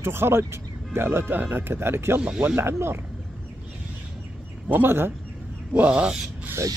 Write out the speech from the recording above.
خرج، قالت أنا كذلك، يلا ولع النار. وماذا؟